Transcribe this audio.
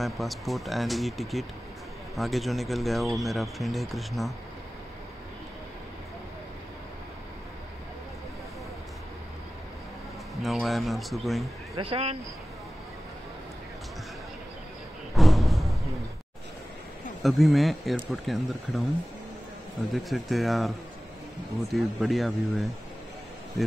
My passport and e ticket. आगे जो निकल गया वो मेरा फ्रेंड है Krishna. Now I am also going. अभी मैं एयरपोर्ट के अंदर खड़ा हूँ और देख सकते हैं यार बहुत ही बढ़िया व्यू है।